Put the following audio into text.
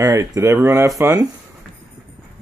All right, did everyone have fun?